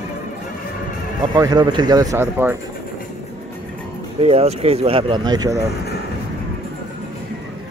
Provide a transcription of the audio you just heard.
I'll probably head over to the other side of the park. But yeah, that was crazy what happened on Nitro though.